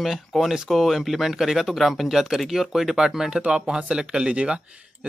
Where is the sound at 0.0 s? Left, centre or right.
Centre.